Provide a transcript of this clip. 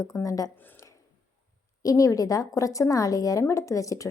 കൊടുക്കുന്നുണ്ട്. ഇനി ഇവിടെ ഇതാ കുറച്ച് നാളികേരം എടുത്തു വെച്ചിട്ടുണ്ട്.